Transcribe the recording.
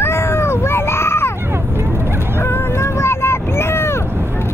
Oh, voilà. Oh non, voilà plein.